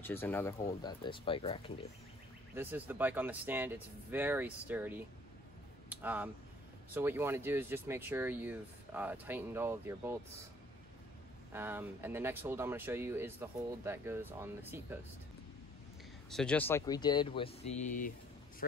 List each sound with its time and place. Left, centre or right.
0.0 s speech: centre
2.5 s speech: centre
11.5 s speech: centre
16.3 s speech: centre; by 18.1 s left